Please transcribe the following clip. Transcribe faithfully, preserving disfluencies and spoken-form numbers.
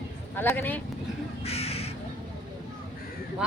అలాగనే.